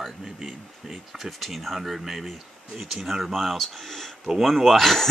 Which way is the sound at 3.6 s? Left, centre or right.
Centre.